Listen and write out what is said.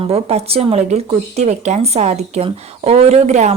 പച്ചമുളകിൽ കുത്തിവെക്കാൻ സാധിക്കും. ഓരോ ഗ്രാമവും.